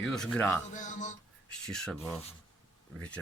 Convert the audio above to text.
Już gra. Ściszę, bo wiecie.